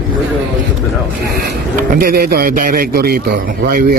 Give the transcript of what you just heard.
We're going on something else. Hindi, ito, directory ito. Why we